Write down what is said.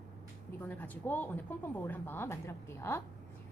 리본을 가지고 오늘 폼폼 bow를 한번 만들어 볼게요.